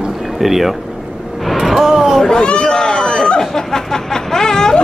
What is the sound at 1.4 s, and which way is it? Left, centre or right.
Vehicle, centre.